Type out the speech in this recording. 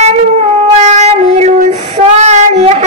وعملوا الصالحات.